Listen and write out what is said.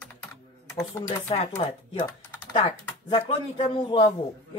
80 let, jo. Tak, zakloníte mu hlavu.